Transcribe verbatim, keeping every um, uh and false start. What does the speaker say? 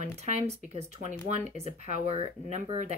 Times because twenty-one is a power number that